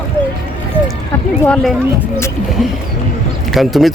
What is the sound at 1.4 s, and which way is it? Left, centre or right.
Speech, centre.